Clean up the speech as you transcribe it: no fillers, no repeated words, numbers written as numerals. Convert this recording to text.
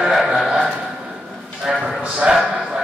Adalah saya berpesan.